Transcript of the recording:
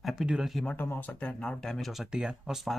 Epidural haematoma हो सकता है, नर्व डैमेज हो सकती है और स्पाइनल।